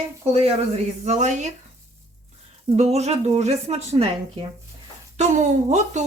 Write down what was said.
Коли я розрізала їх, дуже-дуже смачненькі. Тому готуйте.